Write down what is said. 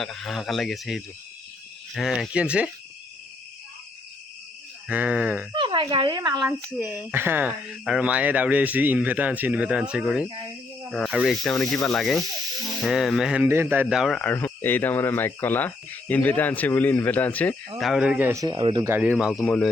হাহাকাৰ লাগি আছে সেইটো। হে, কি আনছে? হ্যাঁ। ভাই, গাড়ীৰ মাল আনছে। আৰু মায়ে দাউৰি আহিছে, ইনভাৰ্টাৰ আনছে, ইনভাৰ্টাৰ আনছে কৰি। আৰু একটা মানে কিবা লাগে। হে, মেহেন্দি তাই দাউৰ। আৰু এইটা মানে মাইক কলা ইনভাৰ্টাৰ আনছে বুলি ইনভাৰ্টাৰ আনছে, দাউৰ দাউৰিকে আহিছে। আৰু এইটো গাড়ীৰ মালটো মই লৈ।